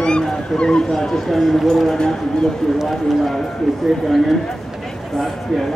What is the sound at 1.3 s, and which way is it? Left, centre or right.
Speech, centre.